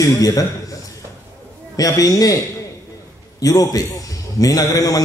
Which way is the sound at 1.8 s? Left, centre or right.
Left.